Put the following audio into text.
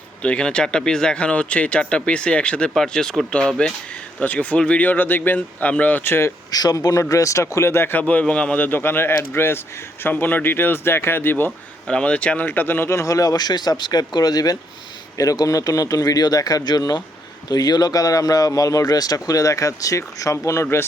তো এখানে চারটা পিস দেখানো হচ্ছে, এই চারটা পিসই একসাথে পারচেস করতে হবে। তো আজকে ফুল ভিডিওটা দেখবেন, আমরা হচ্ছে সম্পূর্ণ ড্রেসটা খুলে দেখাবো এবং আমাদের দোকানের অ্যাড্রেস সম্পূর্ণ ডিটেলস দেখা দিব। আর আমাদের চ্যানেলটাতে নতুন হলে অবশ্যই সাবস্ক্রাইব করে দিবেন এরকম নতুন নতুন ভিডিও দেখার জন্য। তো ইয়েলো কালার আমরা মলমল ড্রেসটা খুলে দেখাচ্ছি, সম্পূর্ণ ড্রেস।